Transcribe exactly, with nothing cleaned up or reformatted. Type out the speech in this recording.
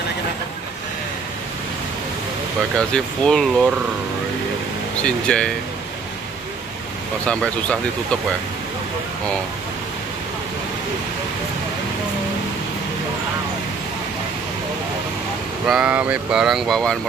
Bagasi full lur Sinjai. Kok sampai susah ditutup ya. Oh. Rame barang bawaan.